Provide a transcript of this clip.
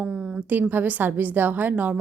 তিনভাবে service দেওয়া হয়। Normal.